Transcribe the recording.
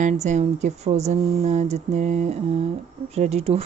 हैं उनके फ्रोज़न जितने रेडी टू।